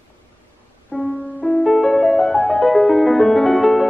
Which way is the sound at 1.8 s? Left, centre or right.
Centre.